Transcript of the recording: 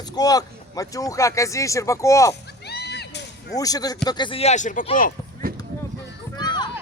Скок! Матюха, Казій, Щербаков! Вуще до Казія, Щербаков!